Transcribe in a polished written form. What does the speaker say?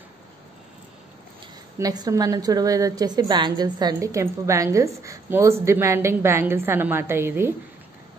Next మనం చూడబోయేది వచ్చేసి బ్యాంగిల్స్ అండి. కెంపు bangles, most demanding bangles అన్నమాట ఇది.